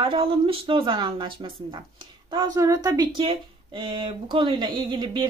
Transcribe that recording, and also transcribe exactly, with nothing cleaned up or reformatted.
Alınmış Lozan Anlaşması'nda. Daha sonra tabii ki e, bu konuyla ilgili bir